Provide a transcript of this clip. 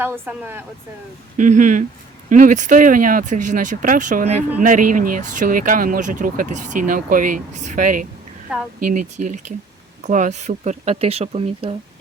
Саме оце. Угу. Ну, відстоювання цих жіночих прав, що вони на рівні з чоловіками можуть рухатись в цій науковій сфері. Так. І не тільки. Клас, супер. А ти що помітила?